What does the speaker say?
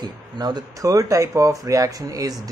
Now the third type of reaction is